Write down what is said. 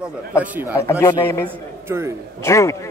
Bless you, man. And your name is? Drew. Drew.